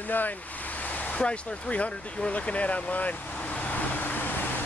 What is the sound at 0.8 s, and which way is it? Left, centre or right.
Vehicle, left.